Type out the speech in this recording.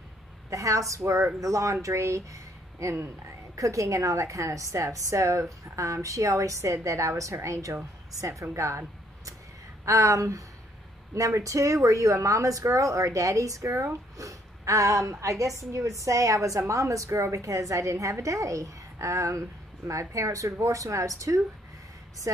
The housework, the laundry, and cooking and all that kind of stuff. So she always said that I was her angel sent from God. Number two, were you a mama's girl or a daddy's girl? I guess you would say I was a mama's girl because I didn't have a daddy. My parents were divorced when I was 2.